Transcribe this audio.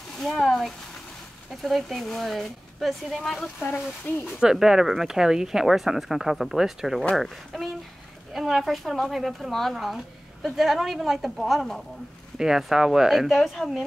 Yeah, like, I feel like they would. But see, they might look better with these. Look better, but Michaela, you can't wear something that's going to cause a blister to work. I mean, and when I first put them on, maybe I put them on wrong. But I don't even like the bottom of them. Yeah, so I wouldn't. Like, those have